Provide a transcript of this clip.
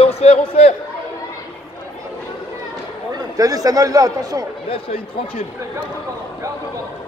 On serre, on serre. T'as vu, ça là, attention. Laisse Shaheen tranquille.